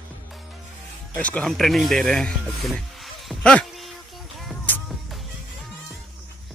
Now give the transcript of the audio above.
इसको हम ट्रेनिंग दे रहे हैं एक्चुअली। हाँ।